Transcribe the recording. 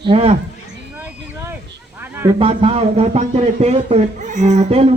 เป็นบานเท้าดอยปังจะได้เตะเปิดเตะลูก